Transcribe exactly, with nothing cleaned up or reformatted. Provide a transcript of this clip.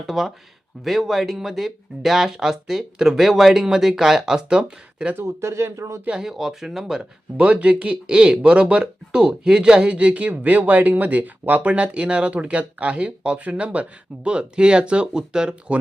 आठवा, wave वायडिंगमध्ये dash असते. तर वेव वायडिंगमध्ये काय असतं? तर याचं उत्तर जे आहे मित्रांनो, ते आहे ऑप्शन नंबर ब, जे की ए बरोबर टू हे जे आहे, जे की वेव वायडिंगमध्ये वापरण्यात येणारा थोडक्यात आहे. ऑप्शन नंबर ब हे याचं उत्तर होणार.